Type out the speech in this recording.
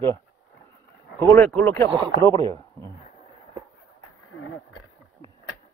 그걸로 해갖고 딱 들어버려요.